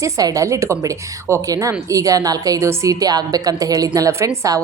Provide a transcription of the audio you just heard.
ಸೈಡಲ್ಲಿ ಇಟ್ಕೊಂಬಿಡಿ, ಓಕೆನಾ? ಈಗ 4-5 ಸೀಟಿ ಆಗಬೇಕಂತ ಹೇಳಿದ್ನಲ್ಲ ಫ್ರೆಂಡ್ಸ್. ಆ.